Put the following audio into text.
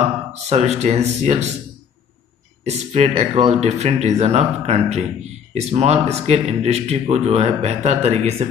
Substantial spread across different region of country. Small scale industry को जो है बेहतर तरीके से।